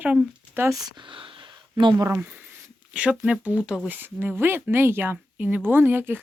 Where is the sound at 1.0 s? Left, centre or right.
Right.